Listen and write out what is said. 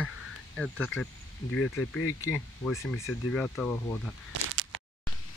Это 2 копейки 89-го года.